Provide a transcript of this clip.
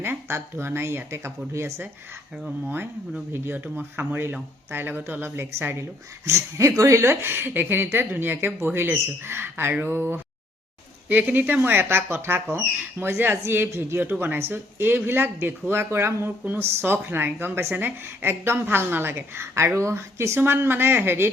তাত ধোৱা নাই, ইয়াতে কাপোৰ ধুই আছে। আৰু মই বোলো ভিডিঅ'টো মই সামৰি লওঁ। তাইৰ লগতো অলপ লেকচাৰ দিলোঁ, কৰি লৈ এইখিনিতে ধুনীয়াকৈ বহি লৈছোঁ। আৰু এইখিনিতে মই এটা কথা কওঁ, মই যে আজি এই ভিডিঅ'টো বনাইছোঁ, এইবিলাক দেখুওৱা কৰা মোৰ কোনো চখ নাই, গম পাইছেনে? একদম ভাল নালাগে। আৰু কিছুমান মানে হেৰিত।